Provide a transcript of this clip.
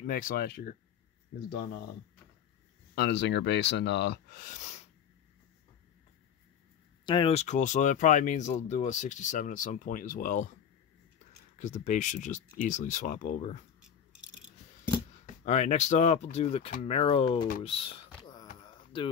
Mix last year. It was done on a Czinger base, and it looks cool. So that probably means they'll do a 67 at some point as well, because the base should just easily swap over. All right, next up, we'll do the Camaros. Do